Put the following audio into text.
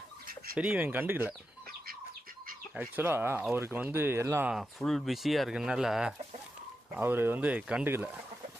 பெரியவன் கண்டுக்கல. ஆக்சுவலாக அவருக்கு வந்து எல்லாம் ஃபுல் பிஸியாக இருக்கிறனால அவர் வந்து கண்டுக்கல.